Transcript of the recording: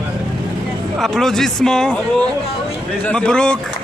Applaudissements. مبروك.